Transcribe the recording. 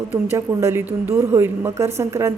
तुमच्या कुंडलीतून दूर होईल. मकर संक्रांती.